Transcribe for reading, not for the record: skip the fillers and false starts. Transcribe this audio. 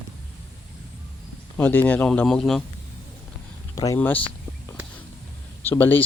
O din itong damog, no? Primus. So bali.